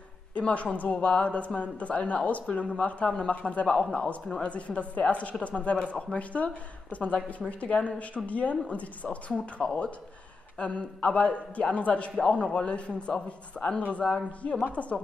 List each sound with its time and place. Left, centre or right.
0.3 s a woman's voice: left
3.6 s a man's voice: centre